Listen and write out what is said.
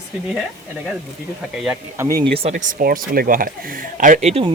পিনিহে এনেকৈ গুটিটো থাকে। ইয়াক আমি ইংলিছত স্পৰ্টছ বুলি কোৱা হয়। আৰু এইটো।